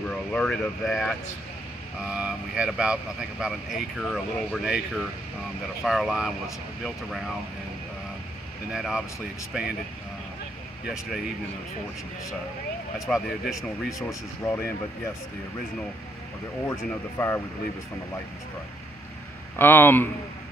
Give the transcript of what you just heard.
We were alerted of that. We had about, I think about an acre, a little over an acre, that a fire line was built around, and then that obviously expanded yesterday evening, unfortunately. So that's why the additional resources brought in. But yes, the original or the origin of the fire, we believe, is from a lightning strike.